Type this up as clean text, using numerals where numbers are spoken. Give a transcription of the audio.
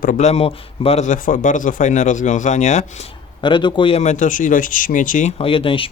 Problemu. Bardzo, bardzo fajne rozwiązanie. Redukujemy też ilość śmieci o jeden.